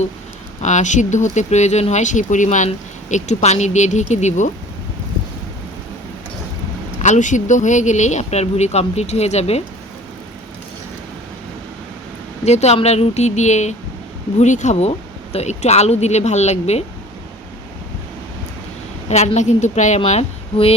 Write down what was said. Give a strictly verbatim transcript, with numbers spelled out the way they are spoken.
সিদ্ধ হতে প্রয়োজন হয় সেই পরিমাণ একটু পানি দিয়ে ঢেকে দিব। আলু সিদ্ধ হয়ে গেলেই আপনার ভুড়ি কমপ্লিট হয়ে যাবে। যেহেতু আমরা রুটি দিয়ে ভুড়ি খাবো, তো একটু আলু দিলে ভাল লাগবে। রান্না কিন্তু প্রায় আমার হয়ে।